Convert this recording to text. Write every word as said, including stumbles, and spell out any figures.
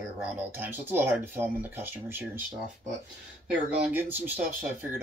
Around all the time, so it's a little hard to film when the customers here and stuff, but they were going getting some stuff, so I figured.